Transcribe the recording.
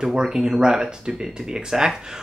To working in Revit, to be exact.